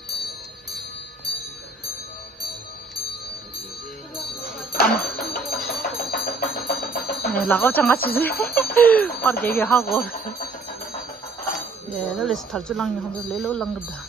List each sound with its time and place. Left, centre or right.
4.7 s music: left
7.3 s speech: centre
10.1 s speech: left
11.5 s speech: centre